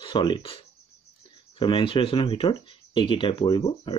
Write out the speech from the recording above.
Solids. So মেনচুৰেশ্যনৰ ভিতৰত এইকেইটাই পৰিব। আৰু।